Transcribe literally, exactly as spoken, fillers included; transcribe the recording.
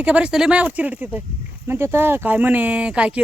बरेच तर लय मायावर चिरडते तर म्हणते तर काय म्हणे काय केलं.